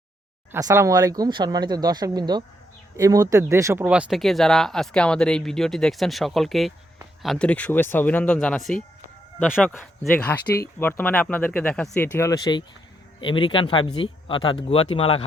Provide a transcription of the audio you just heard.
আসসালামু আলাইকুম সম্মানিত দর্শকবৃন্দ, এই মুহূর্তে দেশ ও প্রবাস থেকে যারা আজকে আমাদের এই ভিডিওটি দেখছেন সকলকে আন্তরিক শুভেচ্ছা অভিনন্দন জানাচ্ছি। দর্শক, যে ঘাসটি বর্তমানে আপনাদেরকে দেখাচ্ছি এটি হলো সেই আমেরিকান 5G অর্থাৎ গুয়াতেমালা।